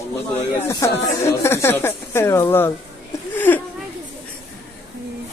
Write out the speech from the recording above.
Allah kolay gelsin. Şart. Eyvallah abi.